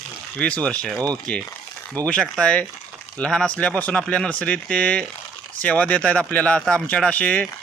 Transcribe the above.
20 वर्ष. ओके. बघू शकताय, लहान असल्यापासून आपल्या नर्सरीत ते सेवा देत आहेत आपल्याला. आता आमच्याकडे असे.